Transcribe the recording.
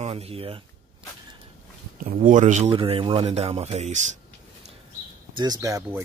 On here, the water's literally running down my face. This bad boy.